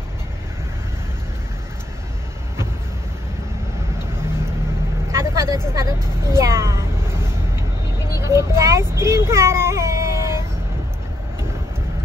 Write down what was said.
खा दो, खा दो, अच्छे से खा दो। यार बेटू आइसक्रीम खा रहा है।